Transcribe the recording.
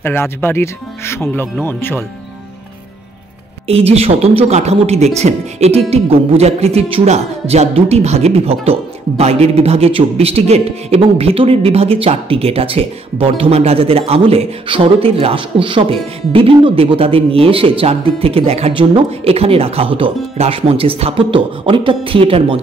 রাজবাড়ির সংলগ্ন অঞ্চল। এই যে স্বতন্ত্র কাঠামোটি দেখছেন, এটি একটি গম্বুজাকৃতির চূড়া যা দুটি ভাগে বিভক্ত। বাইরের বিভাগে 24টি গেট এবং ভিতরের বিভাগে 4টি গেট আছে। বর্ধমান রাজাদের আমলে শরতের রাস উৎসবে বিভিন্ন দেবতাদের নিয়ে এসে চারদিক থেকে দেখার জন্য এখানে রাখা হতো। রাসমঞ্চের স্থাপত্য অনেকটা থিয়েটার মঞ্চ।